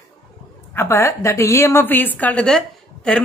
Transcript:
அப்போ that EMF is called the